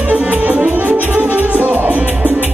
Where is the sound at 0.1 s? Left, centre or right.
Right.